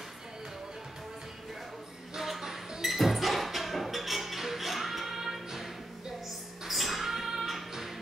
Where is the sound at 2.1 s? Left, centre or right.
Centre.